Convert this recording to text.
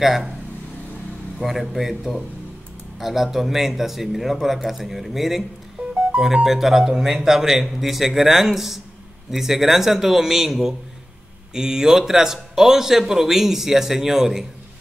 Acá, con respecto a la tormenta, sí, mírenlo por acá, señores. Miren, con respecto a la tormenta Bren, dice Gran Santo Domingo y otras 11 provincias, señores.